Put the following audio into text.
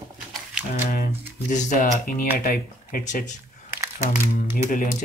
And this is the in-ear type headsets from Utillivances.